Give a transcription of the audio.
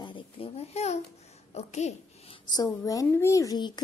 Directly over here. Okay, so when we